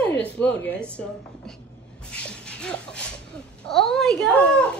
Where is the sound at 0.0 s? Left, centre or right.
Centre.